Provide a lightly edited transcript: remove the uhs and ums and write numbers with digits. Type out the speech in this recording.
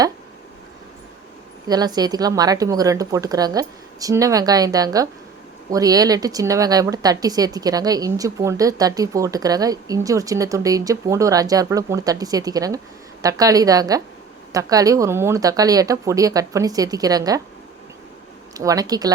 இதெல்லாம் சேர்த்திக்கலாம். மராட்டி முகம் 2 போட்டுக்கிறாங்க. சின்ன வெங்காயம் தாங்க, ஒரு 7-8 சின்ன வெங்காயம் மட்டும் தட்டி சேர்த்திக்கிறாங்க. இஞ்சி பூண்டு தட்டி போட்டுக்கிறாங்க. இஞ்சி ஒரு சின்ன துண்டு இஞ்சி, பூண்டு ஒரு 5-6 புள்ள பூண்டு தட்டி சேர்த்திக்கிறாங்க. தக்காளி தாங்க, தக்காளி ஒரு 3 தக்காளி ஏட்ட பொடியை கட் பண்ணி சேர்த்திக்கிறாங்க. வணக்கிக்கலாம்.